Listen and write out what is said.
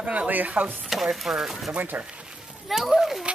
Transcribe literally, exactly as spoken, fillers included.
Definitely a house toy for the winter. No, it